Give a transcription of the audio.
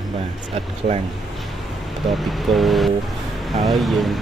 បាទស្អិតខ្លាំង។ បន្ទាប់ពីកូរហើយយើង